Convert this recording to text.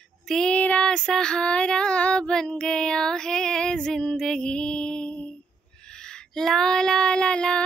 तेरा सहारा बन गया है जिंदगी। ला ला ला ला।